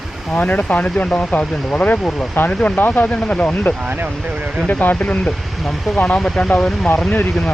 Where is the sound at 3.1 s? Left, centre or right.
Left.